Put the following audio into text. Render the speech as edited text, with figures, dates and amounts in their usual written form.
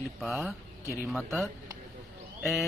Λοιπά κηρύγματα.